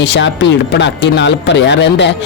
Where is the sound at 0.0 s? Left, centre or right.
Left.